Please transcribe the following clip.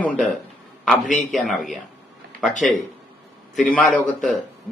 ഉണ്ട്, അഭിനയിക്കാൻ അറിയാം. പക്ഷേ സിനിമാ ലോകത്ത്.